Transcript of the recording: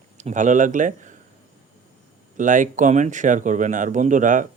ভালো লাগলে like, comment, share করবেন। আর বন্ধুরা,